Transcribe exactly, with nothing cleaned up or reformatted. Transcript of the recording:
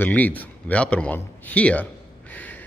The lid, the upper one, here.